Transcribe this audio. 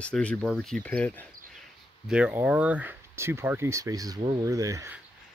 There's your barbecue pit. There are two parking spaces. Where were they?